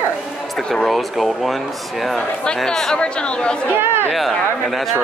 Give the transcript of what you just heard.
It's like the rose gold ones, yeah. Like the original rose gold. Yeah, and that's